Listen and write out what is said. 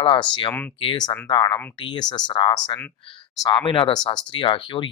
Kalasyam, K. Santhanam, TSS Rasan, Saminatha Sastri ஆகியோர்.